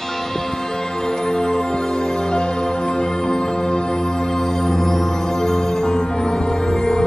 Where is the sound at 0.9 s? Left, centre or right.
Centre.